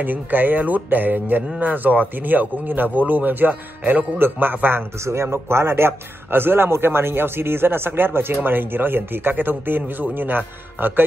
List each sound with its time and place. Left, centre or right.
0.0 s a man's voice: right
5.0 s a man's voice: right